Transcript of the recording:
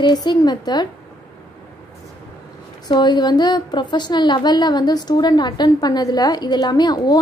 Tracing method. So இது வந்து professional லெவலில் வந்து ஸ்டூடெண்ட் அட்டன் பண்ணதில் இது எல்லாமே.